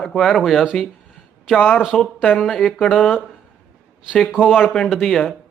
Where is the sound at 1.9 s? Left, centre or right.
Centre.